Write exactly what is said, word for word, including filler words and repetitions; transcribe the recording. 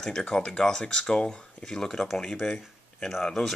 I think they're called the Gothic Skull, if you look it up on eBay, and uh, those